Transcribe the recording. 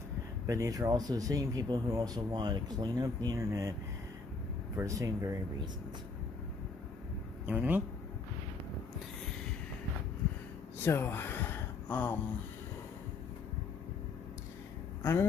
But these are also the same people who also want to clean up the internet for the same very reasons. You know what I mean? So, I don't